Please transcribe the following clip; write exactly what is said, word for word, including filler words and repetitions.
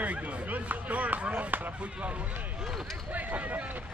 Very good. Good start, girls. Can I put you out of the way?